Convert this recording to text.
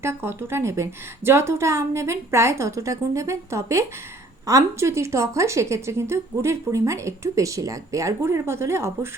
কতটা নেবেন, যতটা আম নেবেন প্রায় ততটা গুড় নেবেন। তবে আম যদি টক হয় সেক্ষেত্রে কিন্তু গুড়ের পরিমাণ একটু বেশি লাগবে। আর গুড়ের বদলে অবশ্যই